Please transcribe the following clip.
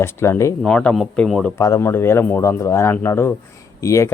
బెస్ట్లు అండి. 133 13,300 ఆయన అంటున్నాడు. ఏ.